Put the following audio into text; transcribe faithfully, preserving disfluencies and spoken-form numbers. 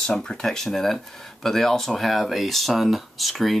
Some protection in it, but they also have a sun screen.